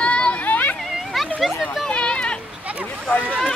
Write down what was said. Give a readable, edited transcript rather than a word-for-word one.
Nein, du bist doch.